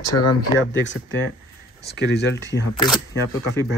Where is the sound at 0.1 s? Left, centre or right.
Left.